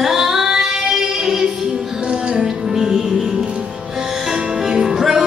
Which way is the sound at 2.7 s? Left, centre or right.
Centre.